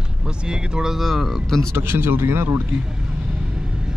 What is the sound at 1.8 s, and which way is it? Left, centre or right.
Speech, right.